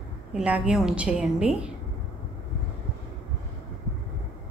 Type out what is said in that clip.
ఇలాగే ఉంచేయండి.